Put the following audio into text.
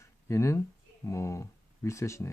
얘는 뭐 리셋이네요.